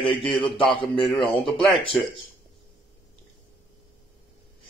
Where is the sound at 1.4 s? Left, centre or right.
Centre.